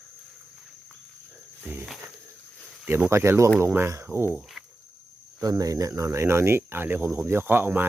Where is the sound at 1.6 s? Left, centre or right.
Right.